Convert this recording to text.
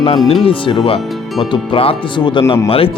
ನಿಲ್ಲಿಸಿರುವ ಮತ್ತು ಪ್ರಾರ್ಥಿಸುವುದನ್ನು ಮರೆತು.